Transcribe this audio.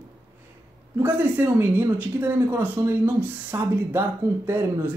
No caso dele ser um menino, Chiquita de mi Corazón, ele não sabe lidar com términos.